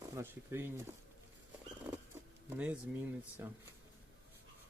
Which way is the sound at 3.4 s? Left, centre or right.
Centre.